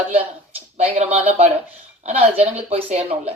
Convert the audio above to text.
அதுல பயங்கரமா தான் பாடுவேன். ஆனா அது ஜனங்களுக்கு போய் சேரணும்ல.